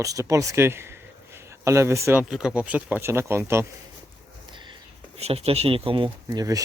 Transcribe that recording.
Poczty Polskiej, ale wysyłam tylko po przedpłacie na konto. Wcześniej nikomu nie wyślę.